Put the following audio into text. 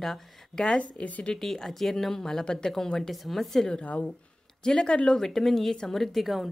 Gas, acidity, అజీర్ణం, మలబద్ధకం వంటి సమస్యలు రావు. జీలకర్రలో విటమిన్ ఇ సమృద్ధిగా.